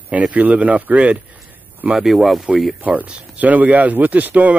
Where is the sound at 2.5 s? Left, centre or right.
Centre.